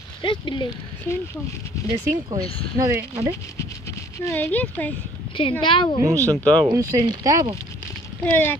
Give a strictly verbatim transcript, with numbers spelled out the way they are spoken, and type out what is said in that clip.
Tres cinco. De cinco es. No, de, a ver. No, de diez pues. Centavo. Un centavo. Un centavo. Pero la